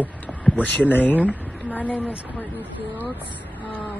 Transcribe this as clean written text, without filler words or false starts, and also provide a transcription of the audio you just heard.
What's your name? My name is Courtney Fields.